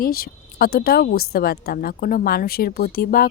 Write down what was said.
অতটাও বুঝতে পারতাম না কোনো মানুষের প্রতি বা।